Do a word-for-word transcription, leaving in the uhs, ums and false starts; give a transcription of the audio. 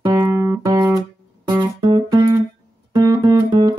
(no speech)